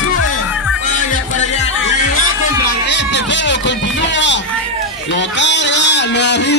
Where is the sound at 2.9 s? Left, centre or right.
Left.